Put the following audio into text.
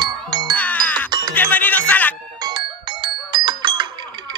Bienvenidos a la.